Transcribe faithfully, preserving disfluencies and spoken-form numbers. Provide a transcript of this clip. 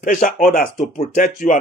Special orders to protect you and.